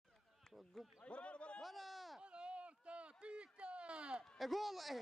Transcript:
Bora, bora, bora. Bora! Bora, Horta! Pica! É golo!